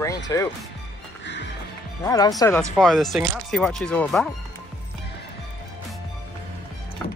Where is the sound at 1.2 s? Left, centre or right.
Left.